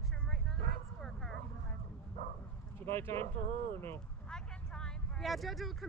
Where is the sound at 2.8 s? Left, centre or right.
Left.